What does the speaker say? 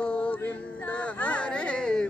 Govind Hare.